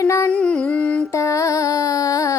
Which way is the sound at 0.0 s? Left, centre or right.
Left.